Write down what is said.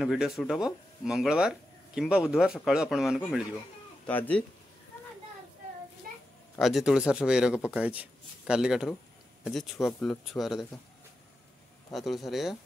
Video shoot ହେବ ମଙ୍ଗଳବାର କିମ୍ବା ବୁଧବାର ସକାଳୁ ଆପଣମାନଙ୍କୁ ମିଳିଯିବ। ତ ଆଜି ତୁଳସୀହାର ସବୁ ଏରକ ପକା ହେଇଛି କାଲିକାଠାରୁ। ଆଜି ଛୁଆର ଦେଖ, ତା ତୁଳସୀହାର ଏଇଆ।